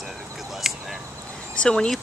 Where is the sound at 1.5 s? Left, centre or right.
Left.